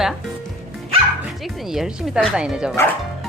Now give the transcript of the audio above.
뭐야? 잭슨이 열심히 따라다니네 저거.